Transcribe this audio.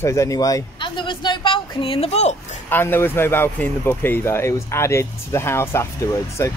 Anyway. And there was no balcony in the book. And there was no balcony in the book either. It was added to the house afterwards. So.